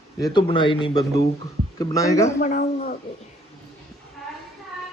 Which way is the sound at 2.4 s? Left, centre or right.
Left.